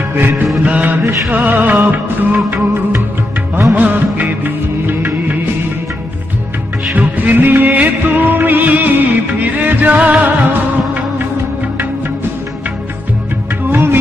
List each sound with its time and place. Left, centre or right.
0.2 s music: right
0.6 s music of bollywood: right
6.9 s music: right
13.7 s music of bollywood: right